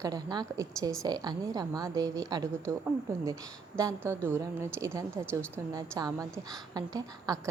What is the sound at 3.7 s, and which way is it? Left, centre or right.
A woman's voice, centre.